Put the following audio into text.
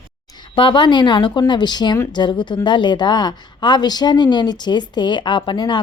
బాబా, నేను అనుకున్న విషయం జరుగుతుందా లేదా? ఆ విషయాన్ని నేను చేస్తే ఆ పని నాకు